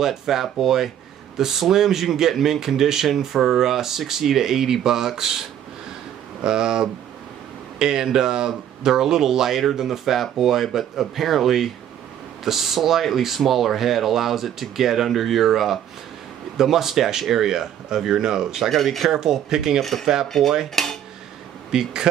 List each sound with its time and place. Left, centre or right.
0.0 s speech: centre
6.4 s speech: centre
18.7 s speech: centre
19.0 s speech: centre
19.8 s speech: centre
20.7 s dishes: centre
21.7 s speech: centre